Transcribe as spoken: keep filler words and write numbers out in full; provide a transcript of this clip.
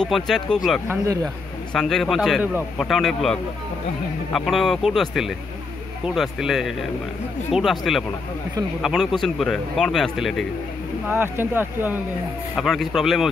କେଉଁ ପଞ୍ଚାୟତ, କେଉଁ ବ୍ଲକ? ସାଞ୍ଜରିଆ। ସାଞ୍ଜରିଆ ପଞ୍ଚାୟତ, ପଟ୍ଟାମୁଣ୍ଡାଇ ବ୍ଲକ। ଆପଣ କେଉଁଠୁ ଆସିଥିଲେ? କେଉଁଠୁ ଆସିଥିଲେ? କେଉଁଠୁ ଆସିଥିଲେ ଆପଣ? ଆପଣ କୁସୁନପୁରରେ। କ'ଣ ପାଇଁ ଆସିଥିଲେ ଏଠିକି? ଆସିଛନ୍ତି, ଆସିଛୁ ଆମେ। ଆପଣ କିଛି ପ୍ରୋବ୍ଲେମ୍?